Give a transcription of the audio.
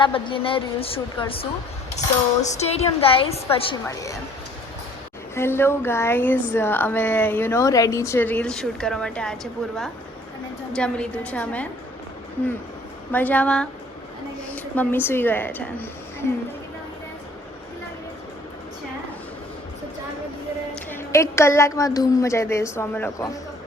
બદલીને reels shoot કરશું. સો stay tune guys, પછી મળીએ. હેલો ગાઈઝ, અમે રેડી છે રીલ્સ શૂટ કરવા માટે. આ છે પૂર્વા. જમી લીધું છે અમે. મજામાં. મમ્મી સૂઈ ગયા છે. એક કલાકમાં ધૂમ મચાવી દઈશું અમે લોકો.